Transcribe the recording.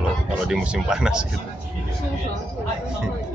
Kalau di musim panas gitu.